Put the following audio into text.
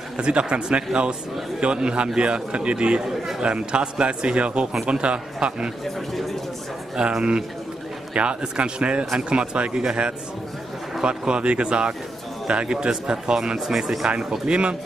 Das sieht auch ganz nett aus. Hier unten haben wir, könnt ihr die Taskleiste hier hoch und runter packen. Ja, ist ganz schnell, 1,2 GHz, Quadcore, wie gesagt. Da gibt es performancemäßig keine Probleme.